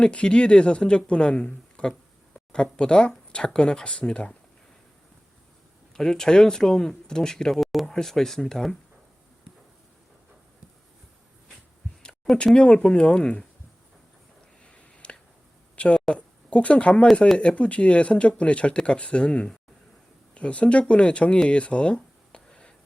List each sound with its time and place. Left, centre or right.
0.0 s speech: centre
5.9 s speech: centre
12.0 s speech: centre
14.7 s a sound: centre
17.3 s speech: centre